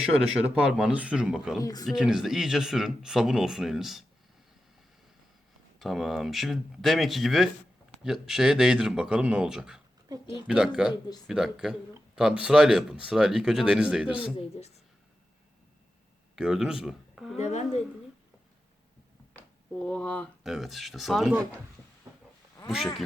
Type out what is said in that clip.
Şöyle şöyle parmağınızı sürün bakalım. İlk suya- İkiniz de iyice sürün. Sabun olsun eliniz. Tamam. Şimdi deminki gibi şeye değdirin bakalım ne olacak. Bir dakika, bir dakika. Tamam, sırayla yapın. Sırayla. İlk önce Deniz değdirsin. Değdirsin. Gördünüz mü? Bir de ben değdireyim. Oha. Evet, işte sabun Pardon. bu şekilde.